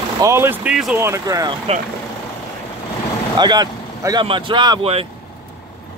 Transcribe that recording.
All this diesel on the ground. I got my driveway.